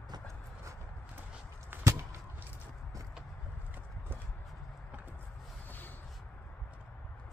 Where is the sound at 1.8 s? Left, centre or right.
Right.